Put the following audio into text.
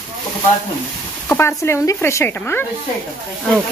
ఒక పార్సల్ ఉంది. ఒక పార్సలే ఉంది. ఫ్రెష్ ఐటమా? Fresh item, fresh.